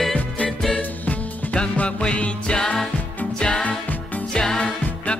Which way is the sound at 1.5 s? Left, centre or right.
Left.